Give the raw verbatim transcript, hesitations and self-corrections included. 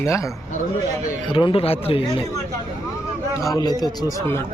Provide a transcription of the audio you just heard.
రెండు రాత్రి ఉన్నాయి ఆవులు అయితే చూసుకున్నట్టు.